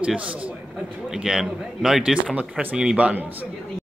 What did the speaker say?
Just, again, no disc, I'm not pressing any buttons.